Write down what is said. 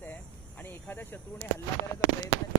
आहे आणि एखाद्या शत्रूने हल्ला करायचा प्रयत्न.